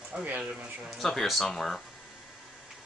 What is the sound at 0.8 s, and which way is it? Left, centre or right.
Speech, centre.